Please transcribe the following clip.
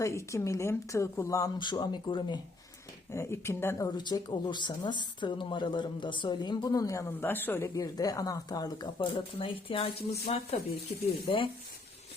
2 milim tığ kullanmış şu amigurumi ipinden örecek olursanız tığ numaralarımı da söyleyeyim. Bunun yanında şöyle bir de anahtarlık aparatına ihtiyacımız var. Tabii ki bir de